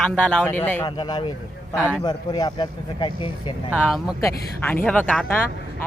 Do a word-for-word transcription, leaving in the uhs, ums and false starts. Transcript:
कांदा लावलेला आहे. कांदा लावेल, पाणी भरपूर आहे आपल्याला, तसं काही टेन्शन नाही. हा, मग काय. आणि हे बघा आता.